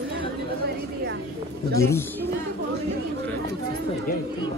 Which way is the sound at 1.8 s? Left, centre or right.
Centre.